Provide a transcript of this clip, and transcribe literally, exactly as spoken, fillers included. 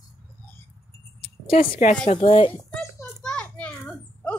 Just scratch my butt. Scratch my butt now. Oh.